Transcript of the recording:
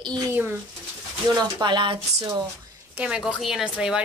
Y unos palazzo que me cogí en Stradivarius.